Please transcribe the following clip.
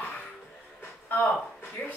Oh, you're